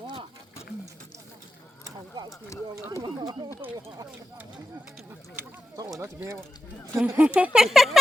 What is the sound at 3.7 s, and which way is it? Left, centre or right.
Speech, right.